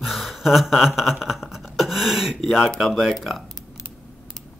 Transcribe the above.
Jaka beka.